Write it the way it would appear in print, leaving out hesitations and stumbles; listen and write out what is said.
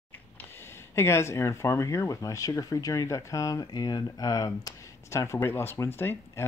Hey guys, Aaron Farmer here with mysugarfreejourney.com, and it's time for Weight Loss Wednesday.